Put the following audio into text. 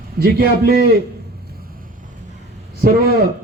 जी की आपली सर्व.